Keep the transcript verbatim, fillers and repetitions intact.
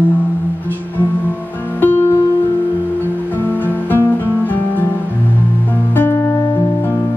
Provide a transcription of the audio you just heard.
(no speech)